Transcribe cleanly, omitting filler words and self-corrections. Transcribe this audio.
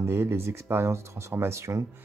Les expériences de transformation.